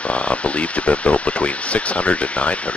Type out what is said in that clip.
Believed to have been built between 600 and 900